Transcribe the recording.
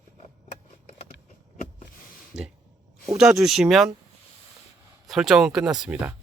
네, 꽂아주시면 설정은 끝났습니다.